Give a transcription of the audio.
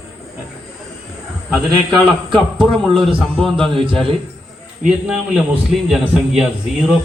അതിനേക്കാളൊക്കെ അപ്പുറമുള്ള ഒരു സംഭവം എന്താണെന്ന് ചോദിച്ചാൽ, വിയറ്റ്നാമിലെ മുസ്ലിം ജനസംഖ്യ 0.